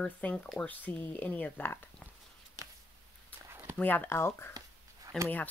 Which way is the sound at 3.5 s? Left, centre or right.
Right.